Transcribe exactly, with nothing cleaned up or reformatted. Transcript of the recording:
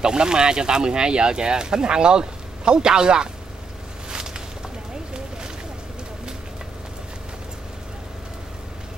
Tụng đám ma cho tao mười hai giờ kìa. Thánh thằng ơi, thấu trời à.